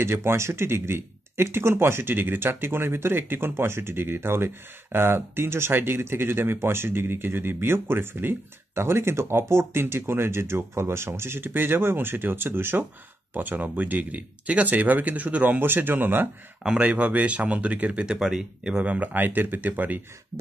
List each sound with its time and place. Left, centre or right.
0.0 s speech: right
16.6 s speech: centre